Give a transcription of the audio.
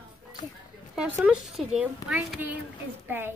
I have so much to do. My name is Bay.